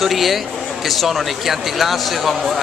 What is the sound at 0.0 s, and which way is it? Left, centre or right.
Speech, centre.